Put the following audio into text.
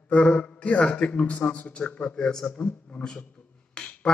तर ती आर्थिक नुकसान सूचक पातळी असं आपण म्हणू शकतो.